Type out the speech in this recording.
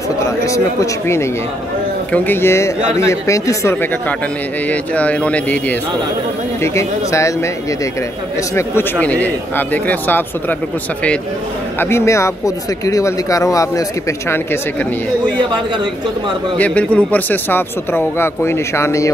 सुथरा, इसमें कुछ भी नहीं है, क्योंकि ये अभी ये 3500 रुपये का कार्टन है, ये इन्होंने दे दिया इसको, ठीक है। साइज़ में ये देख रहे हैं, इसमें कुछ भी नहीं है, आप देख रहे हैं साफ़ सुथरा बिल्कुल सफ़ेद। अभी मैं आपको दूसरे कीड़े वाले दिखा रहा हूँ, आपने उसकी पहचान कैसे करनी है। ये बिल्कुल ऊपर से साफ़ सुथरा होगा, कोई निशान नहीं है।